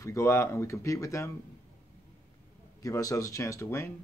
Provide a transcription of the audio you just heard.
If we go out and we compete with them, give ourselves a chance to win.